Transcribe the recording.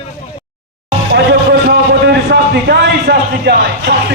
অযোগ্য সভাপতির শাস্তি চাই, শাস্তি চাই।